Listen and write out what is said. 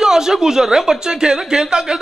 यहाँ से गुजर रहे हैं, बच्चे खेलता खेलता।